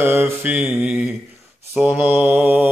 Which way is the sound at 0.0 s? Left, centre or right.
Right.